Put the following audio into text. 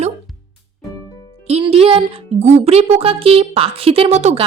Indian গুবরে পোকা কি পাখিদের মতো?